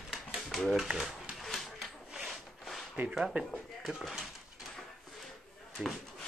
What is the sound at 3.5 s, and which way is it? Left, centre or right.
Speech, centre.